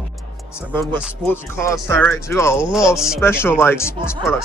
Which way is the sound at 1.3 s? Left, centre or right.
Centre.